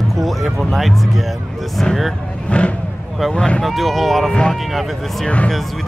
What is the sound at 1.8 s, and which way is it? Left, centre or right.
Speech, centre.